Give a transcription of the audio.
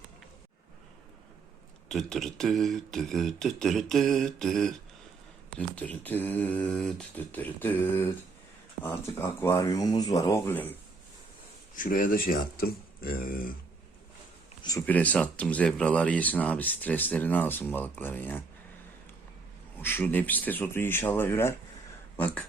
Artık akvaryumumuz var oğlum. Şuraya da şey attım. Su piresi attım. Zebralar yesin abi, streslerini alsın balıkların ya. Şu lepistes otu inşallah ürer. Bak.